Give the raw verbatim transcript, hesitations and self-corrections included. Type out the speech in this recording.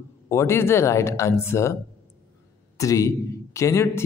What is the right answer? Three. Can you